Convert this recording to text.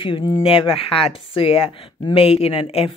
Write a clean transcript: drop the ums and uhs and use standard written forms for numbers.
If you've never had suya made in an air